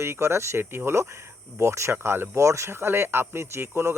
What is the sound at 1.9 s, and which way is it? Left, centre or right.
Speech, right.